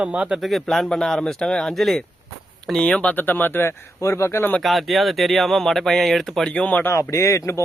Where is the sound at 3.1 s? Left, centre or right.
Left.